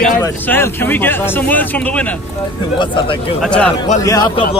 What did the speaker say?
Sahil, can we get some words from the winner? अच्छा, ये आपका।